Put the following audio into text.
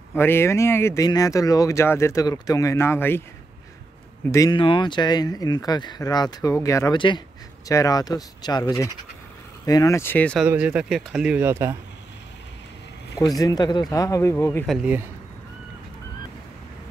और ये भी नहीं है कि दिन है तो लोग ज़्यादा देर तक रुकते होंगे ना भाई, दिन हो चाहे इनका रात हो 11 बजे चाहे रात हो 4 बजे, तो इन्होंने 6-7 बजे तक ये खाली हो जाता है। कुछ दिन तक तो था, अभी वो भी खाली है।